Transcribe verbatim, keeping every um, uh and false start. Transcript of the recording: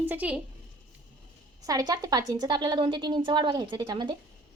इंचची साडेचार ते पाच इंच, तर आपल्याला दोन ते तीन इंच वाढवा घ्यायचं त्याच्यामध्ये.